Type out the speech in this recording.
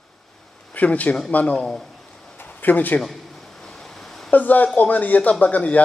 ፊዩሚቺኖ ማነው ፊዩሚቺኖ። እዛ ቆመን እየጠበቅን።